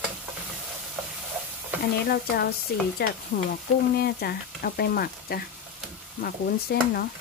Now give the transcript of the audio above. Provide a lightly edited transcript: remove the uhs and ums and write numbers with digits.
อันนี้เราจะเอาสีจากหัวกุ้งเนี่ยจ้ะเอาไปหมักจ้ะ หมักวุ้นเส้นเนาะ